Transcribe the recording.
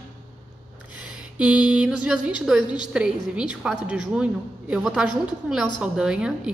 E nos dias 22, 23 e 24 de junho, eu vou estar junto com o Léo Saldanha e